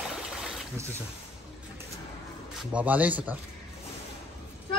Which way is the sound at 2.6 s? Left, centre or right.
Centre.